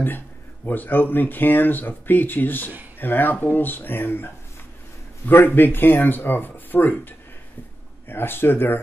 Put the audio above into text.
Was opening cans of peaches and apples and great big cans of fruit. And I stood there.